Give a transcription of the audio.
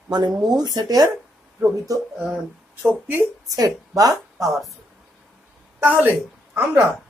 মানে মূল সেটের প্রকৃত শক্তি সেট বা পাওয়ার সেট। তাহলে আমরা